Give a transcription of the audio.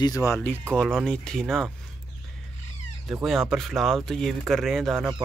वाली कॉलोनी थी ना, देखो यहाँ पर फिलहाल तो ये भी कर रहे हैं दाना।